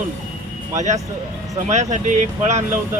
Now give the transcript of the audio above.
माझ्या समाजासाठी एक फळ आणलं होतं.